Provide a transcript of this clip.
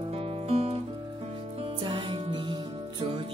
在你左。